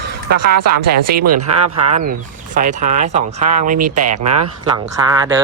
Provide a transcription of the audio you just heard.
ราคา 345,000 ไฟท้ายสองข้างไม่มีแตกนะ หลังคาเดิม